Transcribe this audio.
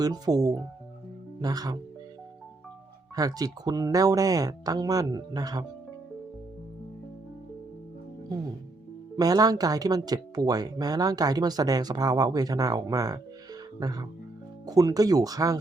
ฟื้นฟู นะครับ หากจิตคุณแน่วแน่ตั้งมั่นนะครับ แม้ร่างกายที่มันเจ็บป่วย แม้ร่างกายที่มันแสดงสภาวะเวทนาออกมานะครับ คุณก็อยู่ข้าง